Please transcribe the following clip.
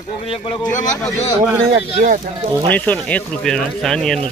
1901 રૂપિયાનો સાનિયાનું.